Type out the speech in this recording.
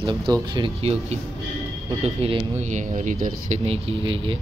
मतलब दो खिड़कियों की फोटो फ्रेम हुई है और इधर से नहीं की गई है।